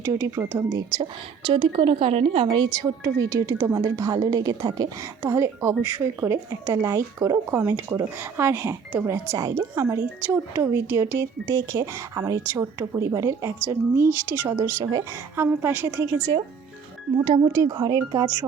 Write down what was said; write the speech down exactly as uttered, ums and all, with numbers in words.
ভিডিওটি প্রথম দেখছো, যদি কোনো কারণে আমার এই ছোট্ট ভিডিওটি তোমাদের ভালো লেগে থাকে তাহলে অবশ্যই করে একটা লাইক করো, কমেন্ট করো। আর হ্যাঁ, তোমরা চাইলে আমার এই ছোট্ট ভিডিওটি দেখে আমার এই ছোট্ট পরিবারের একজন মিষ্টি সদস্য হয়ে আমার পাশে থেকে যেও। মোটামুটি ঘরের কাজ।